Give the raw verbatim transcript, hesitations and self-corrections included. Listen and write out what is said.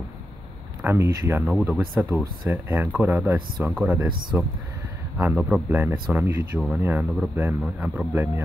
Amici hanno avuto questa tosse e ancora adesso, ancora adesso hanno problemi, e sono amici giovani, hanno problemi, hanno problemi.